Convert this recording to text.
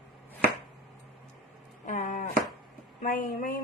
ไม่